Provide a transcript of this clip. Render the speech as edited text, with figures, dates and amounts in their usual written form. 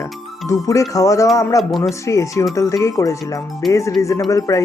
দুপুরে খাওয়া দাওয়া আমরা বনশ্রী এসি হোটেল থেকেই করেছিলাম, বেশ রিজনেবল।